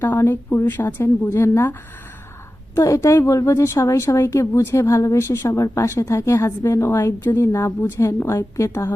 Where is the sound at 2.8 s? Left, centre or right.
Left.